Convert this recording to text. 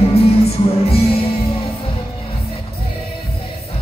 Way.